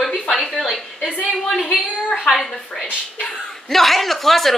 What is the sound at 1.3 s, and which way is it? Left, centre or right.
A woman's voice, centre.